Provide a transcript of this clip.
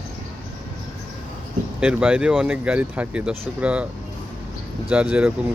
এর বাইরেও অনেক গাড়ি থাকে, দর্শকরা যার যেরকম।